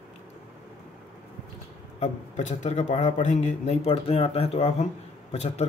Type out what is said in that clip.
अब 75 का पहाड़ा पढ़ेंगे, नहीं पढ़ते आता है तो अब हम 75।